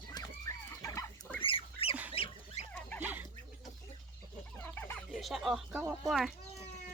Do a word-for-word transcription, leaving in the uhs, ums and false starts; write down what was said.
Sao? Có qua qua.